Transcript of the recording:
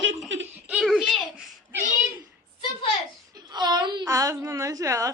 2, 1, 0. 10. Ağzından aşağı.